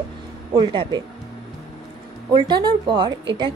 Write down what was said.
উল্টাবে। উল্টানোর পর এটা।